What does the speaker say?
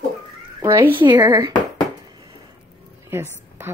Right here. Yes,